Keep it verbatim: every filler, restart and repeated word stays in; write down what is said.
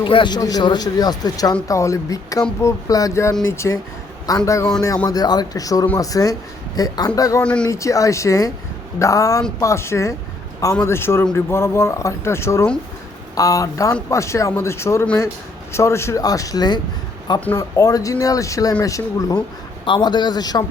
Cash সরাসরি আসতে চান তাহলে বিক্রমপুর প্লাজার নিচে আন্ডারগ্রাউন্ডে আমাদের আরেকটা শোরুম আছে। এই আন্ডারগ্রাউন্ডের নিচে এসে ডান পাশে আমাদের শোরুমটি, বরাবর আরেকটা শোরুম, আর ডান পাশে আমাদের শোরুমে সরাসরি আসলে আপনার অরিজিনাল সেলাই মেশিনগুলো আমাদের কাছে।